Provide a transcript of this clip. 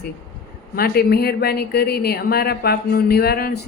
માટે મહેરબાની કરીને અમારા પાપનું નિવારણ.